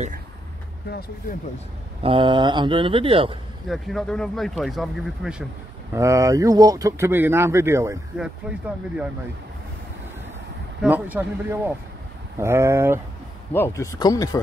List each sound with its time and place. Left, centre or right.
0.8 s speech: left
2.0 s speech: centre
3.6 s speech: centre
5.9 s speech: centre
10.8 s speech: centre
13.5 s speech: centre